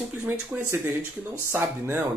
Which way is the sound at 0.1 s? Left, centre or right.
Right.